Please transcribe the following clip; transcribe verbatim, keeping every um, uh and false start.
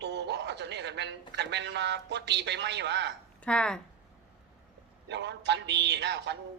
ตัวบ่ตอนนี้คันแม่นคันแม่นมาบ่ตีไปไหมวะ ค่ะ แล้วมันฝันดีนะฝัน